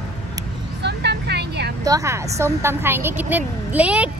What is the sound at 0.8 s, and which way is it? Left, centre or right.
Vehicle, right.